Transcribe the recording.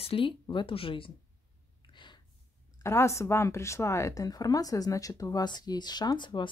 В эту жизнь. Раз вам пришла эта информация, значит, у вас есть шанс, у вас